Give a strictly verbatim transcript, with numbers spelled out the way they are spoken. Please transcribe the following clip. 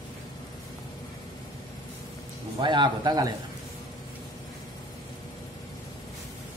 Não vai água, tá, galera?